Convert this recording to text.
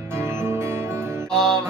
All.